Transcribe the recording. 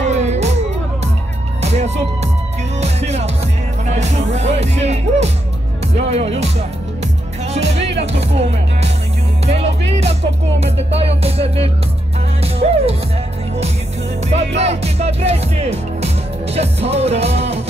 Mä vien sut. Sinä. Mä näin sut. Oi, sinä. Joo, just sä. Sulla on viidakkokuume. Teillä on viidakkokuume, te tajutte sen nyt. Tää on Drake, tää on Drake. Just hold on.